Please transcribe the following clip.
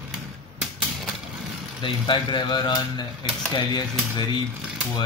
The impact driver on Xcalius is very poor.